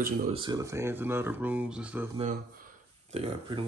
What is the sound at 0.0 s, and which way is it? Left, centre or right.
Speech, centre.